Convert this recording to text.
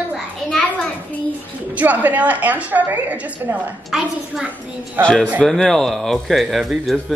And I want 3 scoops. Do you want vanilla and strawberry or just vanilla? I just want vanilla. Just vanilla. Okay, Evie, just vanilla.